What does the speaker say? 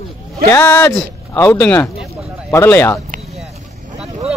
Catch அவுட்டுங்க. படலையா?